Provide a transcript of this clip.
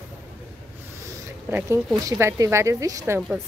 Pra quem curte, vai ter várias estampas.